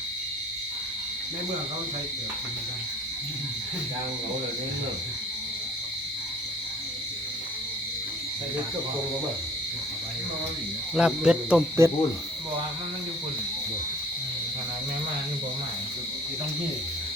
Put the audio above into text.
ในเมืองเขาใส่เกือบกินกัน ดังเขาเลยในเมือง ใส่เล็กก็คงก็มา ลาบเป็ดต้มเป็ด บ่มันอยู่พุ่น ขนาดแม่มานี่บ่มา ที่ต้องที่